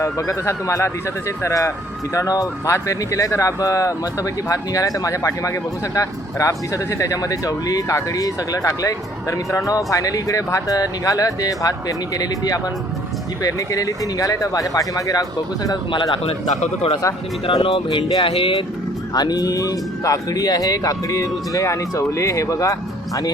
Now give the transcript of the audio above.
बघत असाल, तुम्हाला दिसत असेल. तर मित्रांनो, भात पेरणी केलं आहे, तर राब मस्तपैकी भात निघाला आहे. तर माझ्या पाठीमागे बघू शकता, राब दिसत असेल, त्याच्यामध्ये चवली, काकडी सगळं टाकलं आहे. तर मित्रांनो, फायनली इकडे भात निघालं. ते भात पेरणी केलेली ती आपण जी पेरणी केलेली ती निघाली. तर माझ्या पाठीमागे राब बघू शकता, तुम्हाला दाखवतो थोडासा. तर मित्रांनो, भेंडे आहेत आणि काकडी आहे, काकडी रुजले आणि चवले हे बघा आणि.